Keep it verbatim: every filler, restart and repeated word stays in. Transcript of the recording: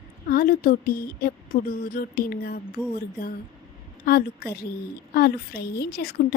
ఆలుతోటి ఎప్పుడు రొటీన్గా, బోర్గా ఆలు కర్రీ, ఆలు ఫ్రై ఏం చేసుకుంటారు?